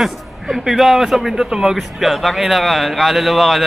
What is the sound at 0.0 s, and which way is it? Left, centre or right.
A man's voice, centre.